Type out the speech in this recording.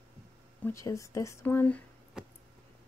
which is this one.